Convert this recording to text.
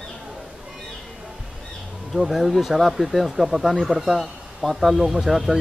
जो भैरू जी शराब पीते हैं उसका पता नहीं पड़ता, पाताल लोक में शराब चली।